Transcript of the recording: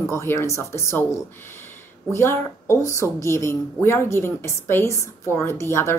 Incoherence of the soul. We are also giving, we are giving a space for the other.